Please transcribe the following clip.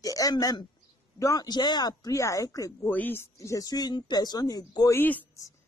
Elle-même. Donc, j'ai appris à être égoïste. Je suis une personne égoïste.